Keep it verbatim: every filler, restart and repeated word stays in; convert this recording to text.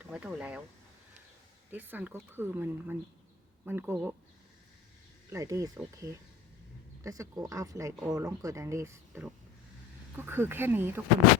Tomato แล้ว This one ก็คือมันมันมัน go like this, okay? That's a go up like or longer than this. ตลกก็คือแค่นี้ทุกคน。